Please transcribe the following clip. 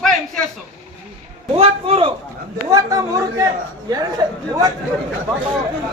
MCS. 33, 33ಕ್ಕೆ 2, 30.